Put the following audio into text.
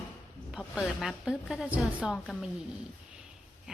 พอเปิดมาปุ๊บก็จะเจอซองกำมะหยี่